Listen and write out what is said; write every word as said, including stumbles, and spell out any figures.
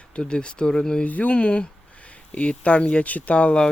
Туди в сторону Ізюму. І там я читала.